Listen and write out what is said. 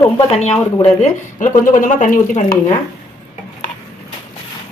ரொம்ப தண்ணியாகவும் இருக்கக்கூடாது. நல்லா கொஞ்சம் கொஞ்சமாக தண்ணி ஊற்றி பண்ணிங்க.